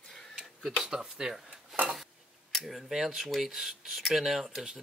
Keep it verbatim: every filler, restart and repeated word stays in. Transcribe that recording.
Good stuff there. Your advanced weights spin out as the